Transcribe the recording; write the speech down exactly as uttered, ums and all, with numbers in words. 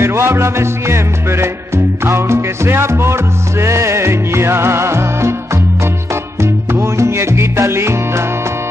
Pero háblame siempre, aunque sea por señas. Muñequita linda.